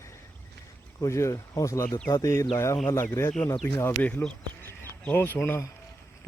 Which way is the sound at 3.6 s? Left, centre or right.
Left.